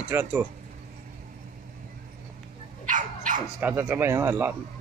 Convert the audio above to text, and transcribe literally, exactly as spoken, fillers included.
Trator. Os caras estão trabalhando lá.